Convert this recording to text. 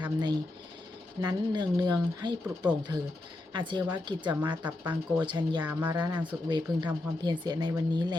ธรรมใน นั้นเนืองๆ ให้ปรุโปร่งเถิด Ajjeva kiccamātappaṃ ko jaññā maraṇaṃ suve. พึงทำความเพียรเสียในวันนี้แหละ